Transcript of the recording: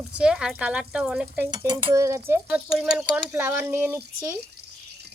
আর কালারটাও অনেকটাই চেঞ্জ হয়ে গেছে। পরিমাণ কর্নফ্লাওয়ার নিয়ে নিচ্ছি।